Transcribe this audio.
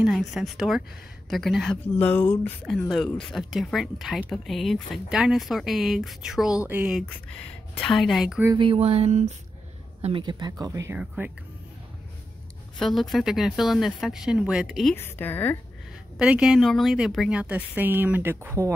99-cent store, they're gonna have loads and loads of different type of eggs, like dinosaur eggs, troll eggs, tie-dye groovy ones. Let me get back over here real quick. So it looks like they're gonna fill in this section with Easter. But again, normally they bring out the same decor.